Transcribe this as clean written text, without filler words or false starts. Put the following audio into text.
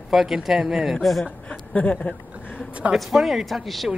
Fucking 10 minutes. It's funny how you talking shit when